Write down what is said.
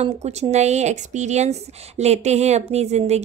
हम कुछ नए एक्सपीरियंस लेते हैं अपनी ज़िंदगी।